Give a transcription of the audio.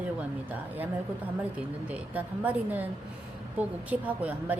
하려고 합니다. 얘 말고도 한 마리 더 있는데 일단 한 마리는 보고 킵하고요. 한 마리.